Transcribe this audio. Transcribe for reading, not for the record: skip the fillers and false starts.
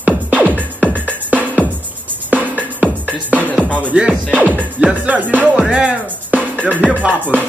This beat has probably been sampled. Yes, sir. You know what happened? Them hip hoppers.